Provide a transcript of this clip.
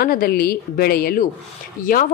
ಜ್ಞಾನದಲ್ಲಿ ಬೆಳೆಯಲು ಯಾವ